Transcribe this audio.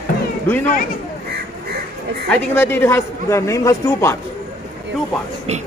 Do you know? I think that the name has two parts. Two parts.